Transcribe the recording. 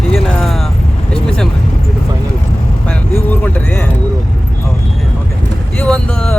ಈಗಿನ ಎಷ್ಟು ಮಿಷನ್ ರೀ? ಇದು ಫೈನಲ್. ಫೈನಲ್. ಈಗ ಊರಿಗೆ ಹೊಂಟ್ರಿ? ಊರು. ಓಕೆ. ಈ ಒಂದು.